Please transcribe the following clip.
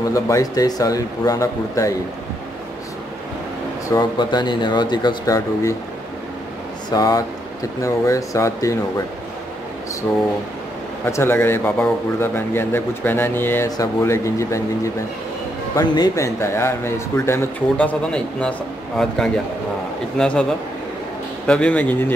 मतलब 22-23 साल पुराना कुर्ता है ये। सो अब पता नहीं नवरात्रि कब स्टार्ट होगी। 7 कितने हो गए, 7:03 हो गए। सो अच्छा लग रहा है पापा को कुर्ता पहन के, अंदर कुछ पहना नहीं है। सब बोले गिंजी पहन गिंजी पहन, पर नहीं पहनता यार। मैं स्कूल टाइम में छोटा सा था ना, इतना सा, हाथ कहाँ गया, हाँ इतना सा था, तभी मैं गिंजी नहीं।